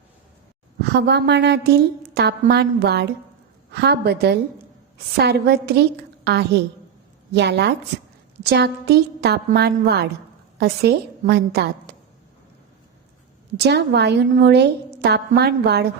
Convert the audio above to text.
हवामानातील तापमान वाढ हा बदल सार्वत्रिक आहे. यालाच जागतिक तापमान वाढ असे म्हणतात. ज्या वायूंमुळे तापमान वाढ.